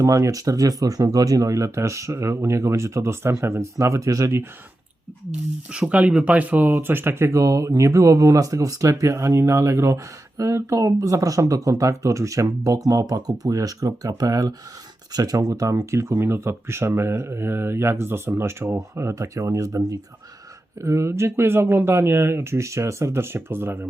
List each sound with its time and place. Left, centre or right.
0.0 s speech: right
5.7 s speech: centre; by 19.8 s right
20.8 s speech: right